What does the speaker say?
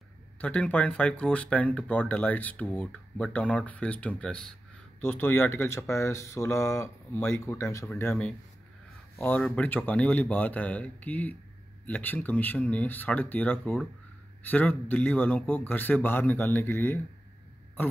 13.5 crore spent to prod Delhiites to vote, but turnout fails to impress. दोस्तों, ये article छपा है 16 मई को टाइम्स ऑफ इंडिया में और बड़ी चौंकाने वाली बात है कि इलेक्शन कमीशन ने 13.5 करोड़ सिर्फ दिल्ली वालों को घर से बाहर निकालने के लिए और।